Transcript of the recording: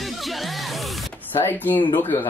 最近ロクが